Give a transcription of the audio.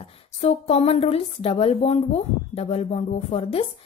So common rule is double bond O, double bond O for this.